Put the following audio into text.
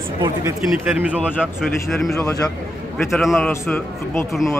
Sportif etkinliklerimiz olacak, söyleşilerimiz olacak. Veteranlar arası futbol turnuvası.